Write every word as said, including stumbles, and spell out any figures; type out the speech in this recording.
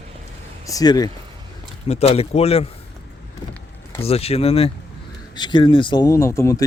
Сірий металік колір. Зачинений. Шкіряний салон, автоматичний.